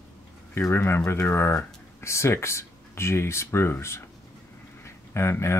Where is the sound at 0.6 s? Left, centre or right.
Left.